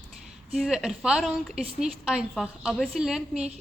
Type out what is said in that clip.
Diese Erfahrung ist nicht einfach, aber sie lernt mich,